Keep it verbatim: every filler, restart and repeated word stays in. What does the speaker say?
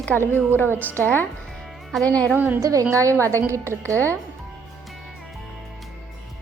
கழுவி ஊற வச்சிட்டேன். அதே நேரம் வந்து வெங்காயம் வதங்கிட்டுருக்கு.